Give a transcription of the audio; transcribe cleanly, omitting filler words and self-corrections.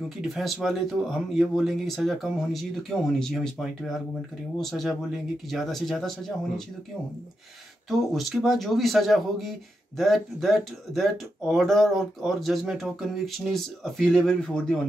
क्योंकि डिफेंस वाले तो हम ये बोलेंगे कि सज़ा कम होनी चाहिए तो क्यों होनी चाहिए, हम इस पॉइंट पे आर्गूमेंट करेंगे। वो सज़ा बोलेंगे कि ज़्यादा से ज़्यादा सज़ा होनी चाहिए तो क्यों होनी है। तो उसके बाद जो भी सज़ा होगी, that order और judgment of conviction is appealable before the।